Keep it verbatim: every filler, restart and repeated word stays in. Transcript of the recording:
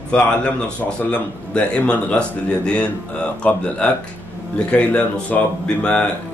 فعلمنا الرسول صلى الله عليه وسلم دائما غسل اليدين قبل الأكل لكي لا نصاب بما.